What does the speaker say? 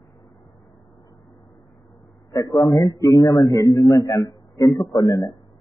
แต่ความเห็นจริงเนี่ยมันเห็นเหมือนกันเห็นทุกคนนั่นแหละ